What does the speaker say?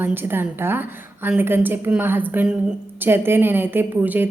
మంచిదంట. అందుకని చెప్పి మా హస్బెండ్ చేతే నేనైతే పూజ.